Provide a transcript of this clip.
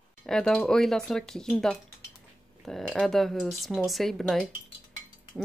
اے دا آئل اساں رکھی کندا، تے اے دا سموسے ہی بنائے۔